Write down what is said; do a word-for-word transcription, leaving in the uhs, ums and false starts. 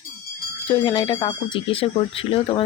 তো এখানে একটা কাকু জিজ্ঞাসা করছিল তোমাদের।